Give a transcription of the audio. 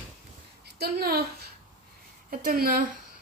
I don't know. I don't know.